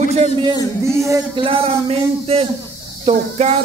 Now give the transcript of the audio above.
Escuchen bien, dije claramente tocar.